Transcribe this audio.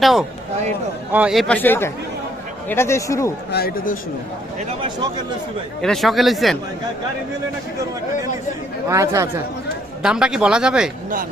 এটাও ও এই পাশে এটা, এটা দিয়ে শুরু। হ্যাঁ, এটা তো শুরু। এটা শখে লইছেন? আচ্ছা আচ্ছা, দামটা কি বলা যাবে? না।